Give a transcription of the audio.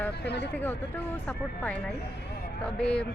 Family থেকে অতটাও support পাই নাই, তবে।